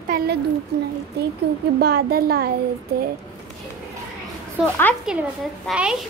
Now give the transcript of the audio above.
पहले धूप नहीं थी क्योंकि बादल आए थे। सो आज के लिए बस इतना ही।